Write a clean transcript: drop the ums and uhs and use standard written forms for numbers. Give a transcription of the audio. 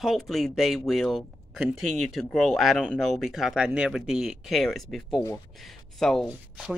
Hopefully they will continue to grow. I don't know, because I never did carrots before. So